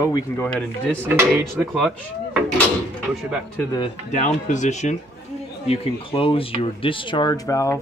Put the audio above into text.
We can go ahead and disengage the clutch, push it back to the down position. You can close your discharge valve.